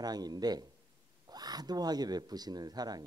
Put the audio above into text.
사랑인데 과도하게 베푸시는 사랑이에요.